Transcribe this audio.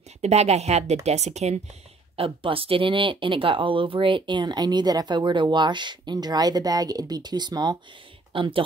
The bag I had, the desiccant busted in it, and it got all over it, and I knew that if I were to wash and dry the bag, it'd be too small to